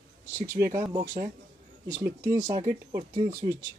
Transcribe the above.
6 वे का बॉक्स है। इसमें 3 सॉकेट और 3 स्विच।